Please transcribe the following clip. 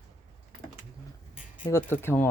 이것도 경어.